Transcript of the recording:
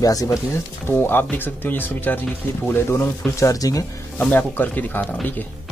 82%। तो आप देख सकते हो इसमें भी चार्जिंग कितनी फुल है, दोनों में फुल चार्जिंग है। अब मैं आपको करके दिखाता हूँ, ठीक है।